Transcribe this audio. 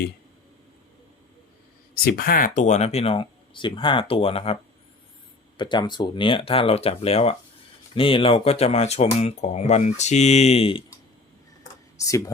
15 ตัวนะพี่น้อง 15 ตัวนะครับ ประจำสูตรนี้ถ้าเราจับแล้วอ่ะ นี่เราก็จะมาชมของวันที่